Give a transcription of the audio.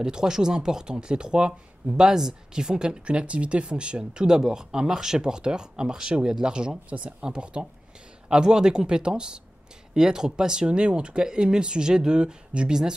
Les trois choses importantes, les trois bases qui font qu'une activité fonctionne. Tout d'abord, un marché porteur, un marché où il y a de l'argent, ça c'est important. Avoir des compétences et être passionné ou en tout cas aimer le sujet du business.